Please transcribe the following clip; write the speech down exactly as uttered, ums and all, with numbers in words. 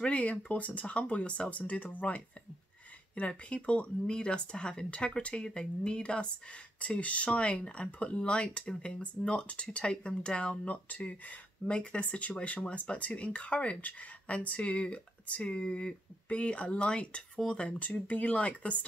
Really important to humble yourselves and do the right thing. You know, people need us to have integrity. They need us to shine and put light in things, not to take them down, not to make their situation worse, but to encourage and to, to be a light for them, to be like the star.